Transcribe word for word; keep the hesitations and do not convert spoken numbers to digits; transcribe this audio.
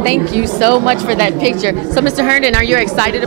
Thank you so much for that picture. So, Mister Herndon, are you excited